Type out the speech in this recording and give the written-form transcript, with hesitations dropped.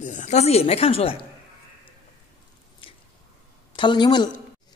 但是也没看出来。他因为。